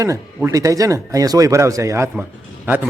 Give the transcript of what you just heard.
ને ઉલટી થાય છે ને, અહીંયા સોય ભરાવશે, અહીંયા હાથમાં.